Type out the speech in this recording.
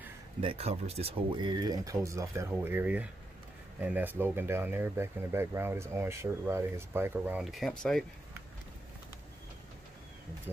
That covers this whole area and closes off that whole area. And that's Logan down there back in the background with his orange shirt riding his bike around the campsite.